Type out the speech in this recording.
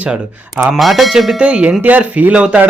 ఆ మాట చెబితే ఎన్టీఆర్ ఫీల్ అవుతాడు.